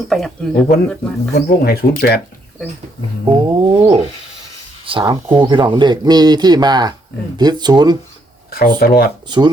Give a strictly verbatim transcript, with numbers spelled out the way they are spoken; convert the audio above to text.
แปด โอ้เพิ่นเพิ่นวงให้ศูนย์แปด โอ้สามคู่พี่น้องเด็กมีที่มาติดศูนย์ เข้าตลอด ศูนย์